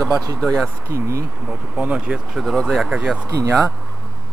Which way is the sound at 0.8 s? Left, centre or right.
Right.